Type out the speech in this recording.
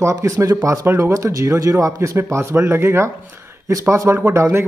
तो आपके इसमें जो पासवर्ड होगा तो 00 आपके इसमें पासवर्ड लगेगा। इस पासवर्ड को डालने के